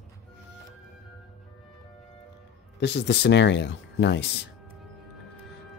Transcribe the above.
This is the scenario. Nice.